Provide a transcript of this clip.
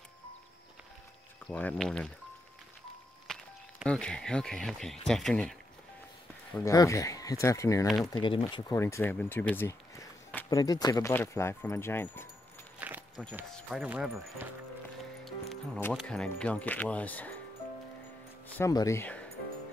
It's a quiet morning. Okay. It's afternoon. We're going. Okay, it's afternoon. I don't think I did much recording today. I've been too busy. But I did save a butterfly from a giant bunch of spider web. I don't know what kind of gunk it was. Somebody